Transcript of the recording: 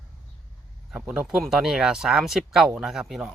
ครับอุณหภูมิตอนนี้ก็39นะครับพี่น้อง